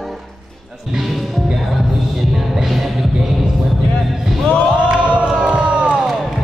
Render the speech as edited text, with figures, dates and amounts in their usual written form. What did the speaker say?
Got 'em wishing that they never gave us what.